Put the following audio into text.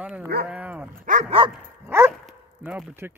Running around. No particular.